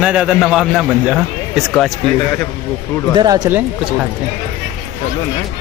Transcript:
इतना ज़्यादा नवाब ना बन जा, स्कॉच पिए। इधर आ चलें, कुछ खाते हैं। चलो ना।